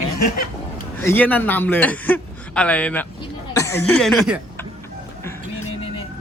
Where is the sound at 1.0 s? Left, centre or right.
Centre.